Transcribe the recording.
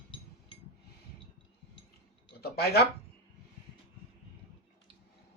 ตัวต่อไปครับ